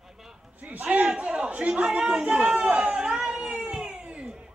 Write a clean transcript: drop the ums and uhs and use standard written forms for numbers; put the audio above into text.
Sì, sì, sì, 2 contro 1. Dai!